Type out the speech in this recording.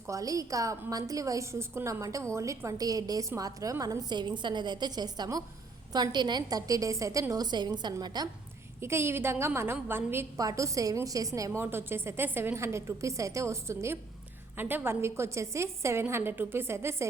ఇక monthly wise చూసుకున్నామంటే only 28 days మాత్రమే మనం సేవింగ్స్ అనేది అయితే చేస్తాము. 29, 30 డేస్ అయితే నో సేవింగ్స్ అనమాట. ఇక ఈ విధంగా మనం వన్ వీక్ పాటు సేవింగ్స్ చేసిన అమౌంట్ వచ్చేసి అయితే 700 రూపీస్ అయితే వస్తుంది. అంటే వన్ వీక్ వచ్చేసి 700 రూపీస్ అయితే.